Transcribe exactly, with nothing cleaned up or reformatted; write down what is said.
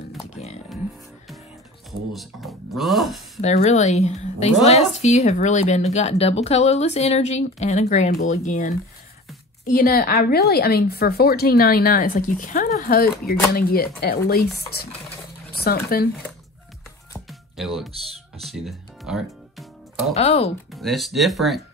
Again. The pulls are rough. They're really, these rough. Last few have really been, got double colorless energy and a Granbull again. You know, I really, I mean, for fourteen ninety-nine, it's like you kind of hope you're going to get at least something. It looks, I see the, all right. Oh, oh. That's different.